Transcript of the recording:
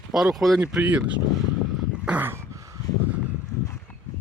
Пару хвилин і приїдеш.